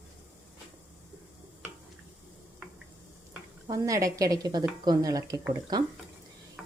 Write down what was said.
ഒന്ന് ഇടയ്ക്കിടയ്ക്ക് പതുക്കെ ഒന്ന് ഇളക്കി കൊടുക്കാം.